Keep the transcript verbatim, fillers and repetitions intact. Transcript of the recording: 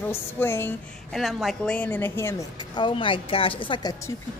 Swing, and I'm like laying in a hammock. Oh my gosh, it's like a two people.